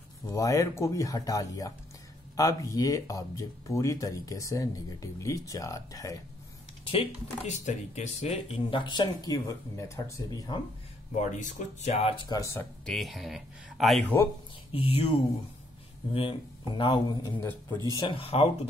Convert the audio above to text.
Wire को भी हटा लिया। अब ये ऑब्जेक्ट पूरी तरीके से नेगेटिवली चार्ज है। ठीक इस तरीके से इंडक्शन की मेथड से भी हम बॉडीज को चार्ज कर सकते हैं। I hope you now in the position how to.